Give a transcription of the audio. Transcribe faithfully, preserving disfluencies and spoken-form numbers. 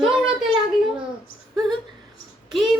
দৌড়াতে লাগলো। কি?